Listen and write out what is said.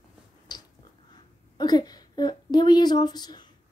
Okay, there he is, officer.